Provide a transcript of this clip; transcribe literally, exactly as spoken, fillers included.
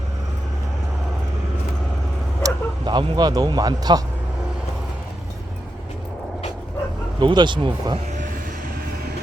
나무가 너무 많다. 여기다 심어볼 거야?